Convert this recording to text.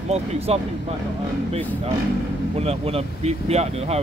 Most people, some people might not basically wanna be out there.